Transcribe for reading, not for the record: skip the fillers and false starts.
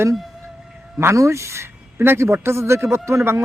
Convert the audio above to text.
মানুষ পিনাকি ভট্টাচার্যকে বর্তমানে।